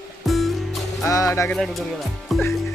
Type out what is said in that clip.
हा, डागेला डुकर गेला.